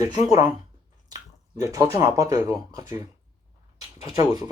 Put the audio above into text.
내 친구랑 이제 저층 아파트에서 같이 자취하고 있어서.